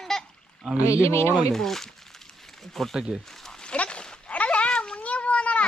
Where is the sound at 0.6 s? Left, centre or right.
Right.